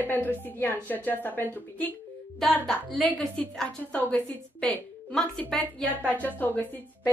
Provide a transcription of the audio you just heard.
Pentru Sirian și aceasta pentru Pitic. Dar da, le găsiți, aceasta o găsiți pe MaxiPet, iar pe aceasta o găsiți pe